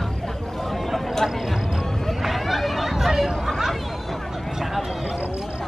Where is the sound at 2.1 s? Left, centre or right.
Centre.